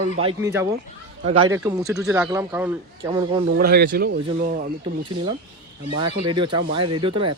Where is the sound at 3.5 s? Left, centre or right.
Right.